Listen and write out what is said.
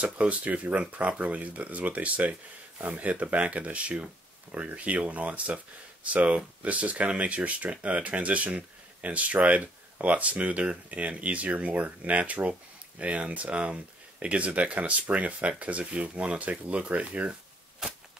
Supposed to, if you run properly, that is what they say, hit the back of the shoe or your heel and all that stuff. So this just kind of makes your transition and stride a lot smoother and easier, more natural, and it gives it that kind of spring effect, because if you want to take a look right here,